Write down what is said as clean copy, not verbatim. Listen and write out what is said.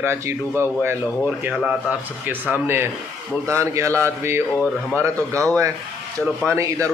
कराची डूबा हुआ है, लाहौर के हालात आप सबके सामने हैं, मुल्तान के हालात भी, और हमारा तो गांव है, चलो पानी इधर।